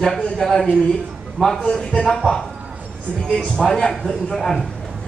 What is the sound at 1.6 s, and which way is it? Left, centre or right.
Speech, centre.